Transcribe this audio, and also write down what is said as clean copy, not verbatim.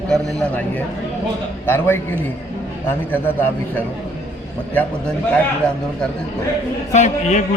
स्वीकारलेला नाही आहे. कारवाई केली तर आम्ही त्याचा दाब विचारू. मग त्या पद्धतीने काय पुढे आंदोलन करायचं ते करू. साहेब, ये.